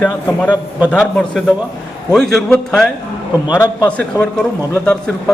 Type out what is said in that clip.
ત્યાં તમારા બધા મળશે દવા. કોઈ જરૂરત થાય તો મારા પાસે ખબર કરો, મામલતદાર શ્રી.